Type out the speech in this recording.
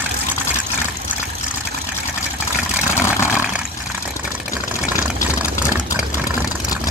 (no speech)